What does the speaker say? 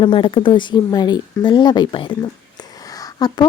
മടക്ക് ദോശയും മഴയും നല്ല വൈബായിരുന്നു. അപ്പോൾ.